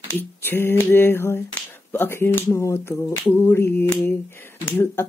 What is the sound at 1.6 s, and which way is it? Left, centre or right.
Speech, left.